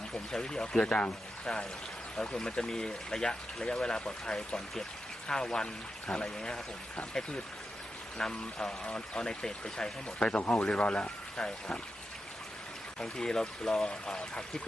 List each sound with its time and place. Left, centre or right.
0.3 s speech: centre
2.2 s speech: centre
10.2 s speech: left
13.0 s speech: centre